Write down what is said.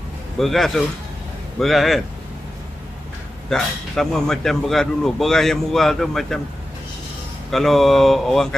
Beras tu, beras kan, tak sama macam beras dulu. Beras yang murah tu macam kalau orang.